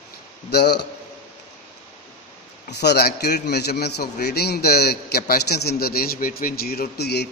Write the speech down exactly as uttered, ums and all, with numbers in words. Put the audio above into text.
The for accurate measurements of reading, the capacitance in the range between zero to eight.